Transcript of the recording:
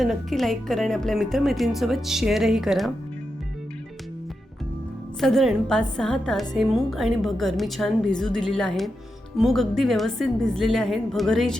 नक्की लाईक करा आणि आपल्या मित्रमैत्रिणींसोबत शेअरही करा. साधारण 5-6 तास हे मूग आणि भगर मी छान भिजू दिलेलं आहे. मूग अगदी व्यवस्थित भिजलेले आहेत, भगरही.